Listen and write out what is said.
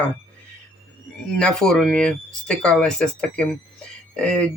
На форумі стикалася з таким.